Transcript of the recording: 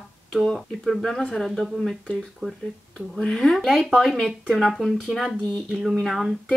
Il problema sarà dopo mettere il correttore. Lei poi mette una puntina di illuminante.